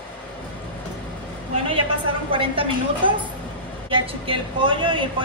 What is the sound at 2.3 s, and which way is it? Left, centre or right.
Speech, right.